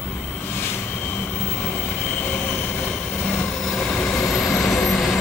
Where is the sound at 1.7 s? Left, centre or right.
Left.